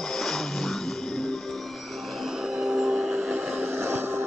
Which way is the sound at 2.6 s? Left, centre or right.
Centre.